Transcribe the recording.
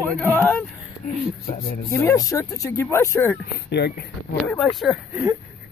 Oh my god. Give me a shirt to give me my shirt. Here, give me my shirt.